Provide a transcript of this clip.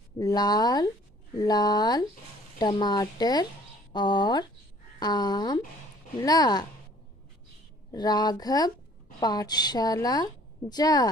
लाल लाल टमाटर और आम ला। राघव पाठशाला जा।